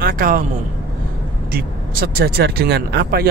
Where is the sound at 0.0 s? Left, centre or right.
Right.